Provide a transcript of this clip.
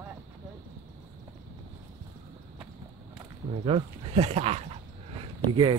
There you go. You get